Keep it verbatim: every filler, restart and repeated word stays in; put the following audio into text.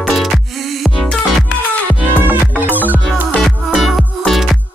(no speech)